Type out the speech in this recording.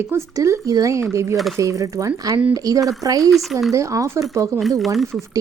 Still இதுதான் என் பேபியோட favourite one. And இதோட ப்ரைஸ் வந்து ஆஃபர் போக வந்து 150.